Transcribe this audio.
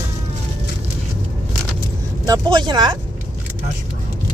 No puab hu cas lawm? Hash brown.